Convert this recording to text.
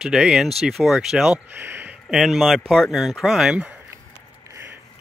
Today, NC4XL, and my partner in crime,